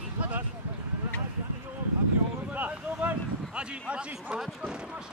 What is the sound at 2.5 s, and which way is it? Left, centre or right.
Speech, right.